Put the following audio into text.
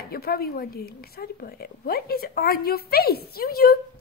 You're probably wondering, Sonnyboy, what is on your face? You look